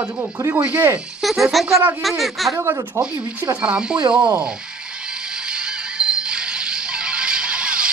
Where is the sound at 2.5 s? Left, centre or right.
Right.